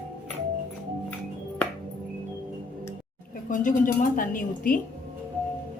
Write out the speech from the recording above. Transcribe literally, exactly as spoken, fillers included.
இப்போ கொஞ்சம் கொஞ்சமாக தண்ணி ஊற்றி.